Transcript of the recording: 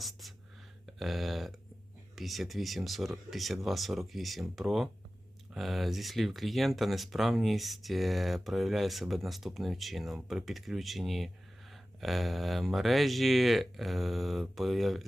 5248 Pro. Зі слів клієнта, несправність проявляє себе наступним чином. При підключенні мережі.